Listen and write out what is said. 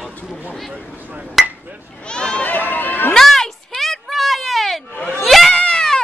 Nice hit, Ryan! Yeah!